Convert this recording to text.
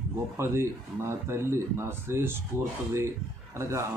గొప్పది, నా తల్లి నా శ్రేయస్సు కోరుతుంది కనుక.